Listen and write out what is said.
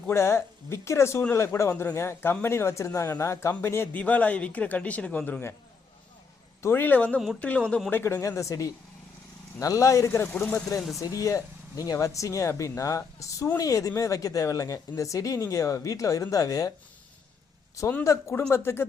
கூட விற்கிற சூழ்நிலை கூட வந்துருங்க. கம்பெனியில் வச்சுருந்தாங்கன்னா கம்பெனியை திவாலாகி விற்கிற கண்டிஷனுக்கு வந்துருங்க. தொழிலை வந்து முற்றிலும் வந்து முடக்கிடுங்க இந்த செடி. நல்லா இருக்கிற குடும்பத்தில் இந்த செடியை நீங்கள் வச்சிங்க அப்படின்னா சூனியம் எதுவுமே வைக்க தேவையில்லைங்க. இந்த செடி நீங்கள் வீட்டில் இருந்தாவே சொந்த குடும்பத்துக்கு.